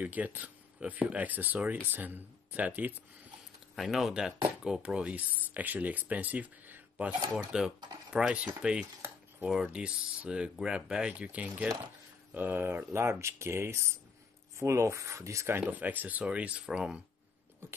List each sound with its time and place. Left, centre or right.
0.0 s speech: right
3.7 s speech: centre
4.6 s speech: centre
7.5 s speech: centre
9.5 s speech: centre; by 15.4 s right
15.6 s speech: right